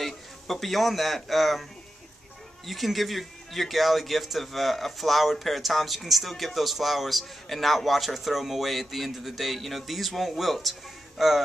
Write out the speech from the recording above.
But beyond that, you can give your gal a gift of a flowered pair of Toms. You can still give those flowers and not watch her throw them away at the end of the day. You know, these won't wilt.